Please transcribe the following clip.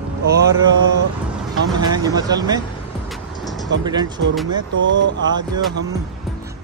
और हम हैं हिमाचल में कॉम्पिटेंट शोरूम में। तो आज हम